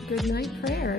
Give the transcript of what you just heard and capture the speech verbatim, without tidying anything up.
Good night prayer.